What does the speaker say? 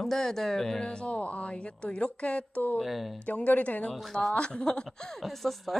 네네. 네. 그래서 아, 이게 또 이렇게 또 네. 연결이 되는구나 했었어요.